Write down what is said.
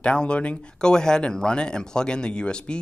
Downloading, go ahead and run it and plug in the USB.